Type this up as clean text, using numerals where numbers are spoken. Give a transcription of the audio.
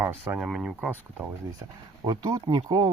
Саня мені указку дав, ось дивіться. Отут ніколи.